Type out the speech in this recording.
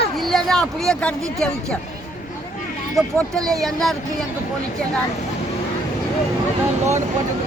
இல்லைன்னா அப்படியே கடத்தி தெளிச்சேன். இந்த பொட்டில் என்ன இருக்குது எங்கே போனிச்சேன் நான். லோடு போட்டு.